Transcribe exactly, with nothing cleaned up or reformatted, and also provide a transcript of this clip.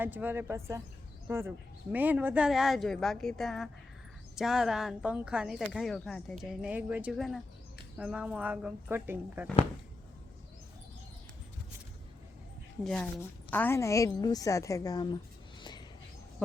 આજ વરે પાછા ભરું. મેન વધારે આ જ હોય, બાકી ત્યાં ઝારા ને પંખા ને તો ઘાયો ઘા થઈ જાય. ને એક બાજુ છે ને મારા મામો આગળ કટિંગ કરે ઝાડવા. આ હે ને એ ડૂસા થઈ ગયા આમાં.